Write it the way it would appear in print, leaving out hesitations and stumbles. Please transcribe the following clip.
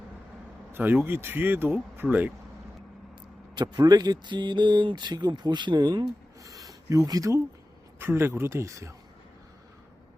자, 여기 뒤에도 블랙. 자, 블랙 엣지는 지금 보시는 여기도 블랙으로 되어 있어요.